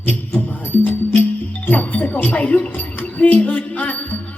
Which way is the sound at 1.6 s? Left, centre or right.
Left.